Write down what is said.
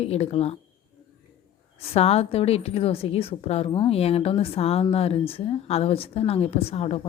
எடுக்கலாம். சாதத்தை விட இட்லி தோசைக்கு சூப்பராக இருக்கும். என்கிட்ட வந்து சாதம் தான் இருந்துச்சு. அதை வச்சு தான் நாங்கள் இப்போ சாப்பிட போகிறோம்.